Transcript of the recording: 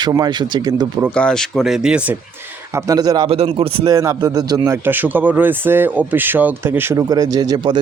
সময়সূচি কিন্তু প্রকাশ করে দিয়েছে। আপনারা যারা আবেদন করছিলেন, আপনাদের জন্য একটা সুখবর রয়েছে। অফিস সহায়ক থেকে শুরু করে যে যে পদে।